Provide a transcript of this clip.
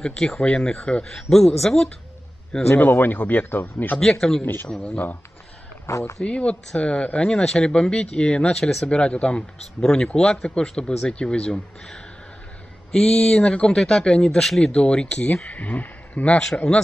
Никаких военных. Был завод. Не было воєнних об'єктів, ништа. Объектов никаких не было, нет. Да. Вот. И вот они начали бомбить и начали собирать вот там бронекулак такой, чтобы зайти в Изюм. И на каком-то этапе они дошли до реки. У нас